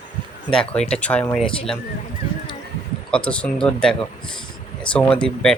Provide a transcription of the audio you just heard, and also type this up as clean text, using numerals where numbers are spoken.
দেখো এটা 6 মেরেছিলাম, কত সুন্দর দেখো সৌমদীপ ব্যাট।